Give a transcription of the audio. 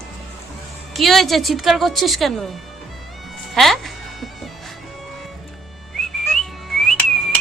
কি হয়েছে, চিৎকার করছিস কেন? হ্যাঁ।